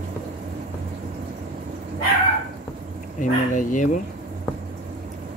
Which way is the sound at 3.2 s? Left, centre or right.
Left.